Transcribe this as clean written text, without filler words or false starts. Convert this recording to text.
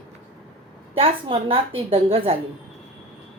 त्या स्मरणात ती दंग झाली.